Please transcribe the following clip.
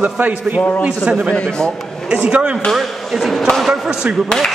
The face, but he needs to send him in a bit more. Is he going for it? Is he trying to go for a superplex?